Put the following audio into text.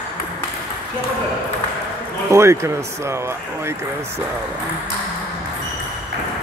Ой, красава, ой, красава.